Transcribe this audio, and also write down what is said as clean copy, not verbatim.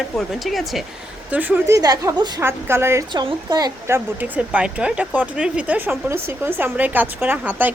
পরবেন, ঠিক আছে? তো শুরুতেই দেখাবো 7 কালারের চমৎকার একটা বুটিক্সের পাইটার। এটা কটনের ভিতরে সম্পূর্ণ সিকোয়েন্স আমরা কাজ করা, হাতায়।